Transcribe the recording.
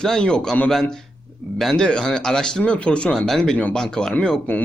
Falan yok ama ben de hani araştırmıyorum, soruşturmuyorum. Ben de bilmiyorum banka var mı yok mu.